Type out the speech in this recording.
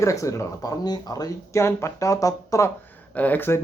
Excited ആണ്. പറഞ്ഞ് അറിയിക്കാൻ പറ്റാത്തത്ര എക്സൈറ്റ്മെന്റ്.